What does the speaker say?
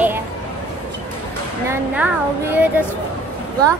Now we are just walk.